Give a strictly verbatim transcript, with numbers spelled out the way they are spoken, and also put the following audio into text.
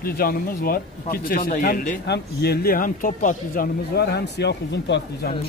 Patlıcanımız var. İki Patlıcan da çeşit. Hem, yerli. hem yerli hem top patlıcanımız var hem siyah uzun patlıcanımız.